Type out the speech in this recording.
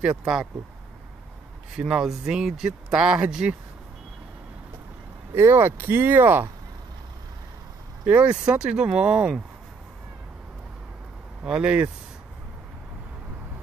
Espetáculo. Finalzinho de tarde. Eu aqui, ó. Eu e Santos Dumont. Olha isso.